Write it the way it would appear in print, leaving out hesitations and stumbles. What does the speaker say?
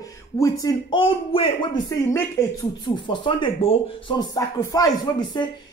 With im own way wey be say e make a tutu for Sunday Igboho, some sacrifice wey be say.